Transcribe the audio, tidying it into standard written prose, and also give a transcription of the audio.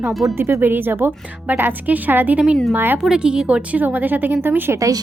নবদ্বীপে বেরিয়ে যাব। বাট আজকে সারাদিন আমি মায়াপুরে কী কী করছি তোমাদের সাথে কিন্তু আমি সেটাই।